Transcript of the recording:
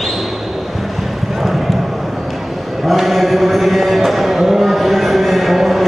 All right, guys, once again, orange wristband only.